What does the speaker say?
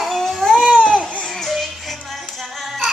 Taking my time.